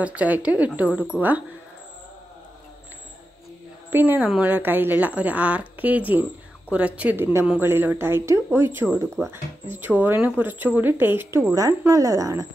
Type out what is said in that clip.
കുറച്ചായിട്ട് ഇട്ട് കൊടുക്കുക. പിന്നെ നമ്മുടെ കയ്യിലുള്ള ഒരു RKG കുറച്ച് ഇതിന്റെ മുകളിലോട്ടായിട്ട് ഒഴിച്ചു കൊടുക്കുക. ഇത് ചോറിന് കുറച്ചുകൂടി ടേസ്റ്റ് കൂടാൻ നല്ലതാണ്.